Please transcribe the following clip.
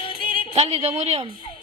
তালি দাও মরিয়ম।